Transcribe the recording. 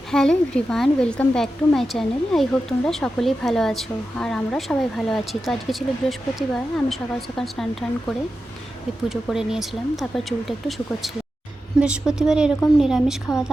Hello everyone, welcome back to my channel. I hope তোমরা সকলেই ভালো আছো আর আমরা সবাই ভালো আছি। তো আজকে ছিল বৃহস্পতিবার, আমি সকাল সকাল স্নান টান করে এই পুজো করে নিয়েছিলাম, তারপর চুলটা একটু শুকোচ্ছিলাম। বৃহস্পতিবার এরকম নিরামিষ খাওয়া।